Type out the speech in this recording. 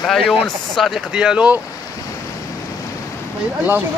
مع يونس الصديق ديالو. اللهم.